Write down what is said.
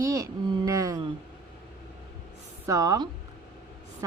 1 2